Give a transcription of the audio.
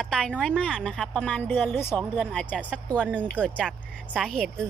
ตายน้อยมากนะคะ ประมาณเดือนหรือ 2 เดือนอาจจะสักตัวหนึ่งเกิดจากสาเหตุอื่น